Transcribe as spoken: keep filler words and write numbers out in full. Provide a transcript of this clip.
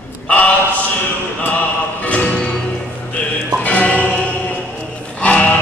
Patrzył na.